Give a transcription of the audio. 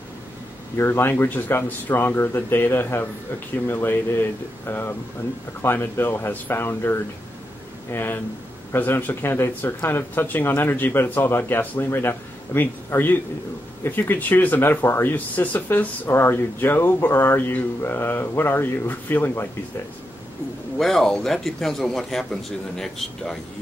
Your language has gotten stronger, the data have accumulated, a climate bill has foundered, and presidential candidates are kind of touching on energy, but it's all about gasoline right now. I mean, are you, if you could choose a metaphor, are you Sisyphus, or are you Job, or are you, what are you feeling like these days? Well, that depends on what happens in the next